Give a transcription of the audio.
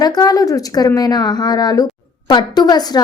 రకాల రుచికరమైన ఆహారాలు, పట్టు వస్త్రాలు.